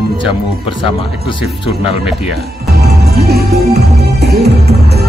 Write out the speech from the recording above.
Jamu bersama eksklusif Jurnal Media.